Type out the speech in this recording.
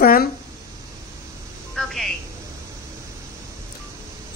Fan. Okay.